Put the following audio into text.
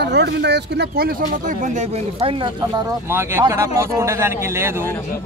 Road మీద వేసుకున్న police వాళ్ళతో ఇబ్బంది అయిపోయింది, ఫైన్ వేస్తున్నారు. మాకు ఎక్కడ పోసుకునేదానికి లేదు.